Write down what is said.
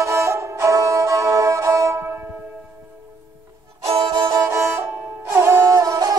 (no speech)